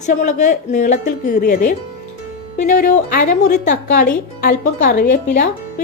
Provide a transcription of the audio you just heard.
പച്ചമുളക് നീളത്തിൽ കീറിയത്, പിന്നെ ഒരു അരമുറി തക്കാളി, അല്പം കറിവേപ്പില,